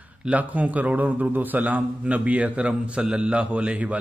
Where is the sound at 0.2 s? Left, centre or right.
Centre.